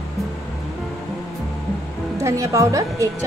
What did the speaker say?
धनिया पाउडर 1